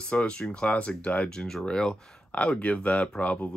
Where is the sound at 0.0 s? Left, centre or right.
Left.